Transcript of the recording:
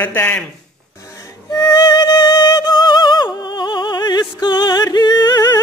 Time. Передай скорее.